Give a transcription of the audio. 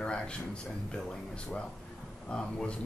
Interactions and billing as well. Was